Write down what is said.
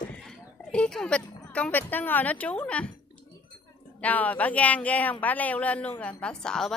Ý, con vịt nó ngồi nó trú nè. Rồi, bà gan ghê không? Bà leo lên luôn rồi, bà sợ bà.